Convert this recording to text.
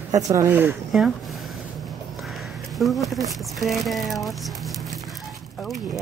That's what I need. Yeah. Ooh, look at this. It's pretty. Oh, yeah.